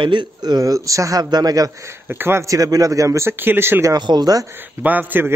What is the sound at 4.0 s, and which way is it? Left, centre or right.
Speech, right.